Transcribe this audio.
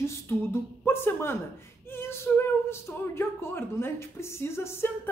De estudo por semana. E isso eu estou de acordo, né? A gente precisa sentar.